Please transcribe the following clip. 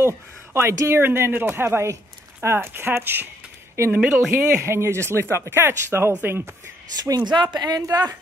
Idea, and then it'll have a catch in the middle here, and you just lift up the catch, the whole thing swings up, and